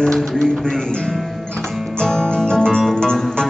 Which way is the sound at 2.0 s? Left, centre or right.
Centre.